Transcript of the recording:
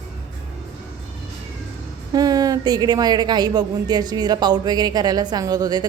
ते इकडे माझ्याकडे काही बघून ती अशी मी तिला पाऊट वगैरे करायला सांगत होते. तर.